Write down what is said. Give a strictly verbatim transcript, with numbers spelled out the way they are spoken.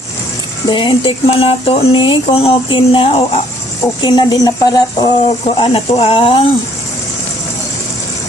Then tikman nato ni kung okay na o ah, okay na din na parat o kuan na to ang.